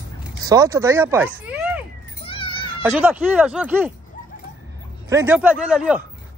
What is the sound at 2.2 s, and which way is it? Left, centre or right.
Cat, centre.